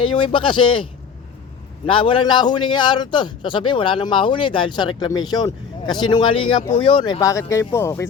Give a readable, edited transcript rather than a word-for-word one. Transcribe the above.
Eh, yung iba kasi, na walang nahuli ngayong araw to. Sasabihin, wala nang mahuli dahil sa reclamation. Kasi nungalingan po yun. Eh, bakit ngayon po? Okay.